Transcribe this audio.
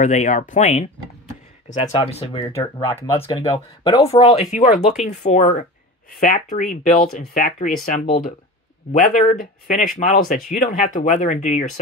They are plain, because that's obviously where your dirt and rock and mud's going to go. But overall, if you are looking for factory-built and factory-assembled weathered finished models that you don't have to weather and do